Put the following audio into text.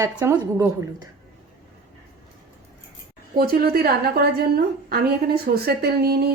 1 চামচ গুঁড়ো হলুদ। কচুরলতি রান্না করার জন্য আমি এখানে সর্ষের তেল নিয়ে।